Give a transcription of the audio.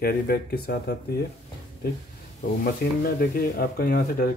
Carry bag के साथ आती है, ठीक। तो मशीन में देखिए आपका यहाँ से डायरेक्ट।